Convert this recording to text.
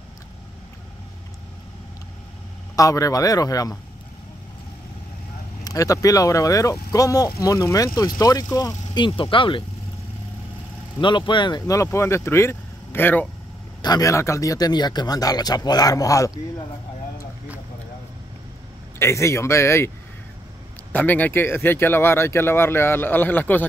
Abrevadero se llama. Esta pila abrevadero como monumento histórico intocable. No lo pueden destruir, pero también la alcaldía tenía que mandarlo a chapodar mojado. Ey, sí, hombre, ey. También hay que alabarle a las cosas.